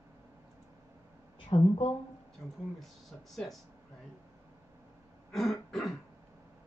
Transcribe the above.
成功。成功 is success, right?